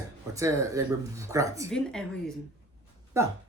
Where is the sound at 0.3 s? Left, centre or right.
Centre.